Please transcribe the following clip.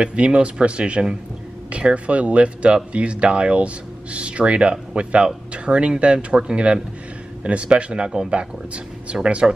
With the most precision, carefully lift up these dials straight up without turning them, torquing them, and especially not going backwards. So we're going to start with